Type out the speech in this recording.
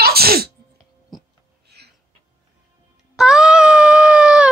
Ah!